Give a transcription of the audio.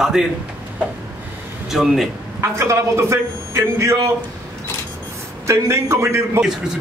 তাদের জন্যে। আজকে তারা বলতেছে কেন্দ্রীয় স্ট্যান্ডিং কমিটির কিছু কিছু।